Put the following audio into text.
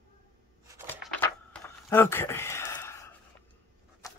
Okay.